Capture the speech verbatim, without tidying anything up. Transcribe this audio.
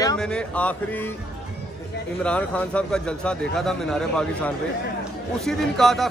मैंने आखिरी इमरान खान साहब का जलसा देखा था मीनार पाकिस्तान पे, उसी दिन कहा था।